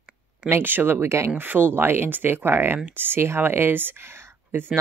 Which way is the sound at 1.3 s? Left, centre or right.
Right.